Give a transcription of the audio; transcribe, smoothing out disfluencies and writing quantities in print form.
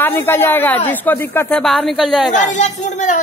बाहर निकल जाएगा, जिसको दिक्कत है बाहर निकल जाएगा। रिलैक्स मोड में।